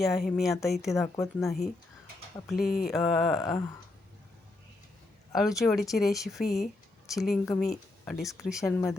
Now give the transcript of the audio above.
आहे, मी आता इथे दाखवत नाही. आपली अळूची वडीची रेसिपीची लिंक मी डिस्क्रिप्शनमध्ये.